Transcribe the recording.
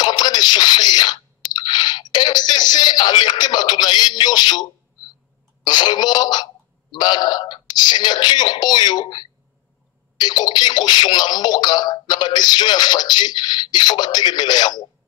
En train de souffrir. FCC alerte bato na ye nyonso, vraiment basignature oyo ekoki kosunga mboka na badécision ya Fatshi, il faut batelemela yango.